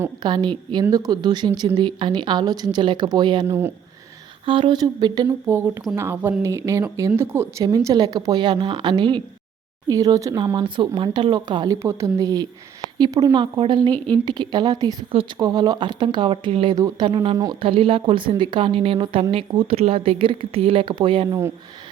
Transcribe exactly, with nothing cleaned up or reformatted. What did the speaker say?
కానీ ఎందుకు దూషించింది అని ఆలోచించలేకపోయాను. ఆ రోజు బిడ్డను పోగొట్టుకున్న అవ్వన్ని నేను ఎందుకు క్షమించలేకపోయానా అని ఈరోజు నా మనసు మంటల్లో కాలిపోతుంది. ఇప్పుడు నా కోడల్ని ఇంటికి ఎలా తీసుకొచ్చుకోవాలో అర్థం కావటం లేదు. తను నన్ను తల్లిలా కొలిసింది, కానీ నేను తన్ని కూతురులా దగ్గరికి తీయలేకపోయాను.